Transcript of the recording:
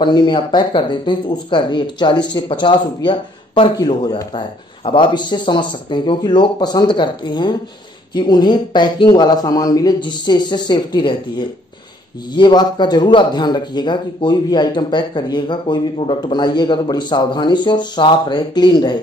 पन्नी में आप पैक कर देते हैं तो उसका रेट 40 से 50 रुपया पर किलो हो जाता है। अब आप इससे समझ सकते हैं, क्योंकि लोग पसंद करते हैं कि उन्हें पैकिंग वाला सामान मिले जिससे इससे सेफ्टी रहती है। ये बात का जरूर आप ध्यान रखिएगा कि कोई भी आइटम पैक करिएगा, कोई भी प्रोडक्ट बनाइएगा तो बड़ी सावधानी से और साफ रहे, क्लीन रहे।